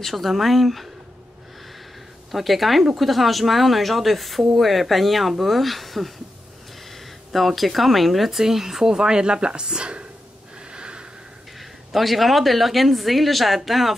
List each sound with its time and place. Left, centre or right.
0.0 s speech: centre
2.3 s speech: centre
7.3 s speech: centre
8.4 s speech: centre
8.8 s speech: right
10.7 s a sound: right
11.9 s speech: centre